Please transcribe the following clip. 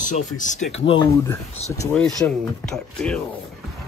Selfie stick mode situation type deal.